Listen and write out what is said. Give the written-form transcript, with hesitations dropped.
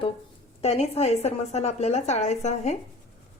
त्यानेच हा एसर मसाला आपल्याला चाळायचा आहे.